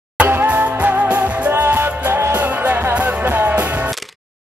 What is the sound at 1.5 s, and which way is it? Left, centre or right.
Music, right.